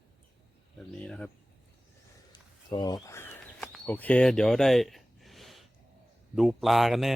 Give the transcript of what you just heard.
แบบนี้นะครับ ก็ โอเค เดี๋ยวได้ ดูปลากันแน่